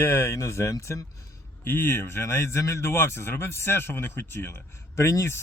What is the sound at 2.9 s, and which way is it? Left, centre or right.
Speech, left.